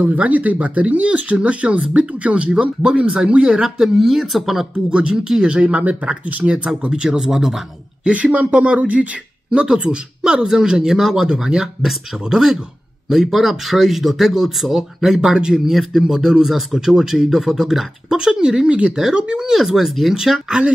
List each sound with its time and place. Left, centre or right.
0.0 s a man's voice: right
3.8 s speech: centre
4.9 s a man's voice: right
5.6 s a man's voice: right
6.9 s speech: centre
8.1 s speech: right
9.5 s a man's voice: right
11.0 s speech: centre
18.1 s speech: centre
18.7 s a man's voice: right
19.5 s speech: centre